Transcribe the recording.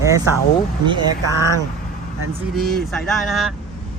แอร์เสา มีแอร์กลางแผ่นซีดีใส่ได้นะฮะ